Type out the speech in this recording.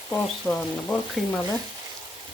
Bol soğanlı, bol kıymalı.